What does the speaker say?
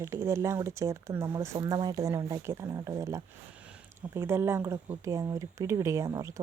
ഇതെല്ലാം കൂടി ചേർത്ത് നമ്മൾ സ്വന്തമായിട്ട് തന്നെ ഉണ്ടാക്കിയതാണ് കേട്ടോ ഇതെല്ലാം. അപ്പോൾ ഇതെല്ലാം കൂടെ കൂട്ടി അങ്ങ് ഒരു പിടി പിടിക്കാമെന്ന് ഓർത്തു.